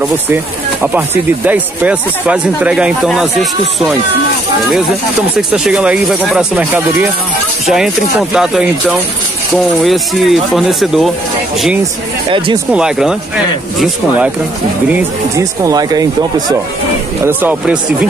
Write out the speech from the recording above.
Para você, a partir de 10 peças, faz entrega então nas excursões, beleza? Então você que está chegando aí, vai comprar sua mercadoria, já entra em contato aí então com esse fornecedor jeans, é jeans com lycra, né? É. Jeans com lycra, jeans com lycra aí então, pessoal. Olha só o preço de